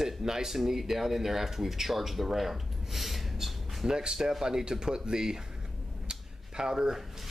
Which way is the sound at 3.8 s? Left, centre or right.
Right.